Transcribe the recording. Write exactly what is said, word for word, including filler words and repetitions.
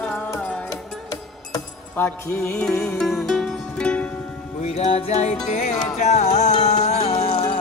পাখি উইরা যাইতে চায়।